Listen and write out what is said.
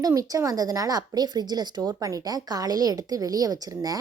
மிச்சம் வந்ததுனால அப்படியே ஃப்ரிட்ஜில் ஸ்டோர் பண்ணிட்டேன். காலையில் எடுத்து வெளியே வச்சுருந்தேன்.